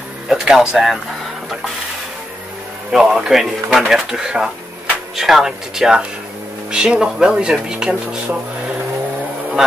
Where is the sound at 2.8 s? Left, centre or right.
Centre.